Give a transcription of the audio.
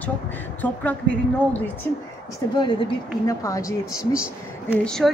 Çok toprak verimli olduğu için işte böyle de bir innap ağacı yetişmiş. Şöyle.